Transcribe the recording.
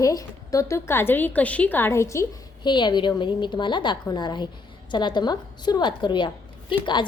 तो काजळी कशी काढायची हे या व्हिडिओमध्ये मी तुम्हाला दाखवणार आहे. चला तर मग सुरुवात करूया की.